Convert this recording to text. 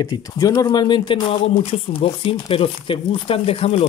Yo normalmente no hago muchos unboxing, pero si te gustan déjamelo